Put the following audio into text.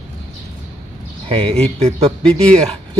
Hei, itu tuh dia.